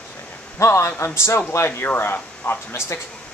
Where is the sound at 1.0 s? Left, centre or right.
Left.